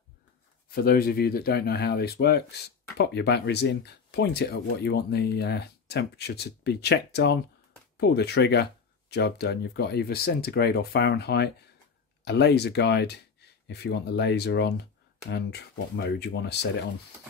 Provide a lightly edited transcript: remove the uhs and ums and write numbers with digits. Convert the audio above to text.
For those of you that don't know how this works, pop your batteries in, point it at what you want the temperature to be checked on, pull the trigger, job done. You've got either centigrade or Fahrenheit, a laser guide if you want the laser on, and what mode you want to set it on.